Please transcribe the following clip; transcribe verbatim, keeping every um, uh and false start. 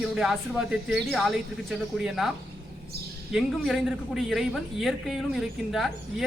இவருடைய ஆசீர்வாதத்தை தேடி ஆலயத்திற்கு செல்லக்கூடிய நாம், எங்கும் இறைந்திருக்கக்கூடிய இறைவன் இயற்கையிலும் இருக்கின்றார்.